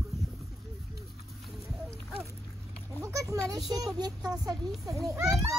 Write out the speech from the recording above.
Pourquoi tu m'as lâché? Tu sais combien de temps ça vit? Ça vit.